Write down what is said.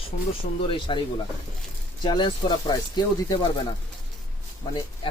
সুন্দর সুন্দর এই শাড়িগুলা চ্যালেঞ্জ করা প্রাইস, কেউ দিতে পারবে না। মানে।